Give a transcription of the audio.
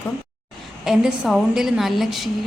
എന്റെ സൗണ്ടിൽ നല്ല ക്ഷീണം.